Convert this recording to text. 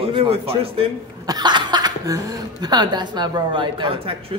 Even with Tristan. That's my bro right there. Contact Tristan.